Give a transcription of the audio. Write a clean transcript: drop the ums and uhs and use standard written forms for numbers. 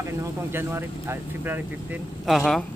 In Hong Kong, February 15. Aha.